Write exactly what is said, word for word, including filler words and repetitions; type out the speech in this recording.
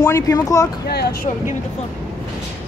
twenty P M o'clock? Yeah, yeah, sure. Give me the phone.